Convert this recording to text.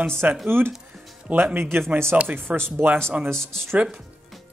Sunset Oud. Let me give myself a first blast on this strip.